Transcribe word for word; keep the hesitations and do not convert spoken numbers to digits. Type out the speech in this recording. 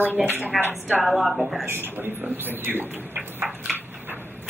Willingness to have this dialogue with us. Thank you.